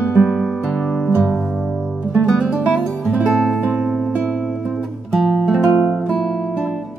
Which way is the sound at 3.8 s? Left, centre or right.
Centre.